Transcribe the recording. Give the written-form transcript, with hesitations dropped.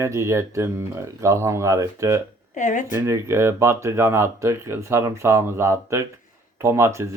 Ne diyecektim, kafam karıştı. Evet. Şimdi patlıcan attık, sarımsağımızı attık, domatesi.